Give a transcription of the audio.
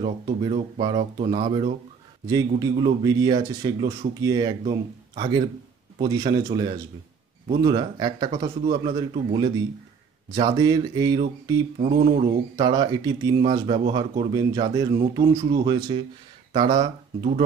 রক্ত বেরোক বা রক্ত না বেরোক, যেই গুটিগুলো বেরিয়ে আছে সেগুলো শুকিয়ে একদম আগের পজিশানে চলে আসবে। বন্ধুরা, একটা কথা শুধু আপনাদের একটু বলে দিই, যাদের এই রোগটি পুরনো রোগ তারা এটি 3 মাস ব্যবহার করবেন, যাদের নতুন শুরু হয়েছে তারা 2।